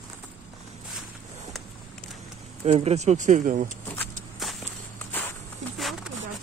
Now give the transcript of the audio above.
Emre çok sevdi ama. Kimse yok muydu?